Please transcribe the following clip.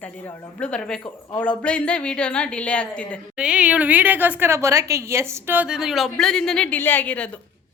ತಡೀರಿ, ಅವಳೊಬ್ಳು ಬರಬೇಕು. ಅವಳೊಬ್ಳಿಂದ ವೀಡಿಯೋನ ಡಿಲೇ ಆಗ್ತಿದೆ. ಇವಳು ವೀಡಿಯೋಗೋಸ್ಕರ ಬರೋಕ್ಕೆ ಎಷ್ಟೋ ದಿನ ಇವಳೊಬ್ಳದಿಂದನೇ ಡಿಲೇ ಆಗಿರೋದು.